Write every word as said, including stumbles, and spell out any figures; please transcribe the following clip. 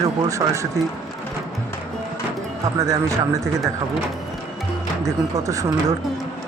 ওপর সরস্বতী আপনাদের আমি সামনে থেকে দেখাবো। দেখুন কত সুন্দর।